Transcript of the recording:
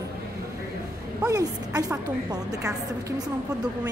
Poi hai fatto un podcast, perché mi sono un po' documentata.